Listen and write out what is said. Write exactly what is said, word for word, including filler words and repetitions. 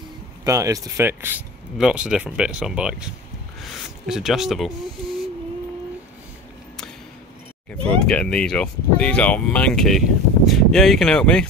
That is to fix lots of different bits on bikes. It's adjustable. Looking forward to getting these off. These are manky. Yeah, you can help me.